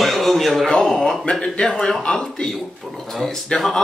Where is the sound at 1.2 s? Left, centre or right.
Centre.